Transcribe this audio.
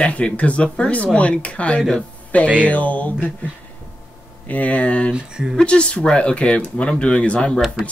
Second, because the first one kind of failed. And we're just right. Okay, what I'm doing is I'm referencing.